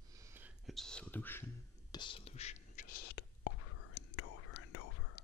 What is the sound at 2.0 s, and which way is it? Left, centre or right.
Whispering, left.